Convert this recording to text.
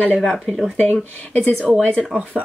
I love about PrettyLittleThing is there's always an offer